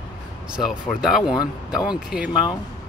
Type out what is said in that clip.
So for that one came out.